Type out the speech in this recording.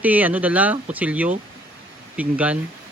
Ti ano dala, kutsilyo, pinggan.